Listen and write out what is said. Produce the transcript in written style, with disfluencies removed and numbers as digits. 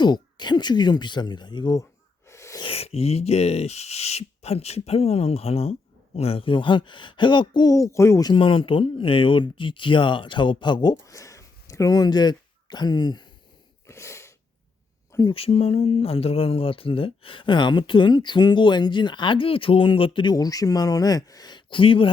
캠축이 좀 비쌉니다. 이게 10, 한 7, 8만 원 가나? 네, 그냥 해갖고 거의 50만 원 돈, 네, 이 기아 작업하고, 그러면 이제 한 60만 원 안 들어가는 것 같은데. 네, 아무튼 중고 엔진 아주 좋은 것들이 5, 60만 원에 구입을.